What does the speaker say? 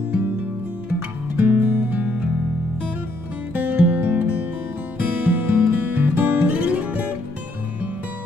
(no speech)